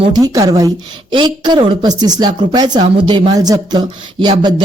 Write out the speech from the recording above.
मोठी कारवाई, 1 करोड 35 लाख रुपयाचा मुद्देमाल जप्त. याबद्दल.